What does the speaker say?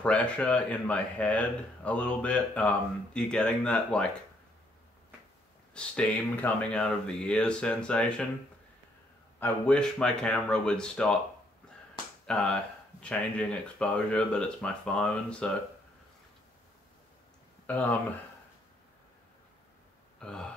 Pressure in my head a little bit. You're getting that like steam coming out of the ears sensation. I wish my camera would stop changing exposure, but it's my phone, so.